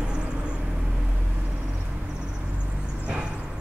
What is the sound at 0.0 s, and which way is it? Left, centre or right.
Vehicle, centre.